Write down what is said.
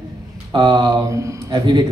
Vivek.